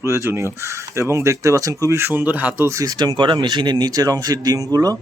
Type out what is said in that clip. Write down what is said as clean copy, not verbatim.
প্রয়োজনীয়। এবং দেখতে পাচ্ছেন খুবই সুন্দর হাতল সিস্টেম করা মেশিনের নিচের অংশের ডিমগুলো।